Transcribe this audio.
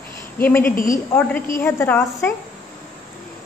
ये मैंने deal order की है दराज से।